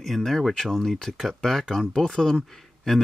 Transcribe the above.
in there, which I'll need to cut back on both of them. And